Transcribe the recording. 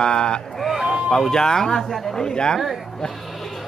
Pak Ujang. Pak Ujang.